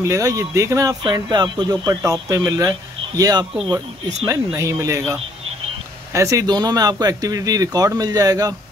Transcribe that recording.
मिलेगा। ये देखना है आप फ्रंट पे आपको जो ऊपर टॉप पे मिल रहा है ये आपको इसमें नहीं मिलेगा। ऐसे ही दोनों में आपको एक्टिविटी रिकॉर्ड मिल जाएगा।